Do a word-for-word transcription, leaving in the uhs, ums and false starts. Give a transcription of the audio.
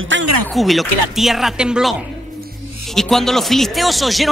Tan gran júbilo que la tierra tembló. Y cuando los filisteos oyeron